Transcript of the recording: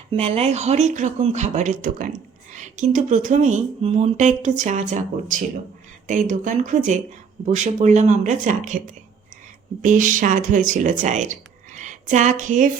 মেলায় হরেক রকম খাবারের দোকান, কিন্তু প্রথমেই মনটা একটু চা চা করছিল, তাই দোকান খুঁজে বসে পড়লাম আমরা চা খেতে। বেশ স্বাদ হয়েছিল চায়ের। চা খেয়ে।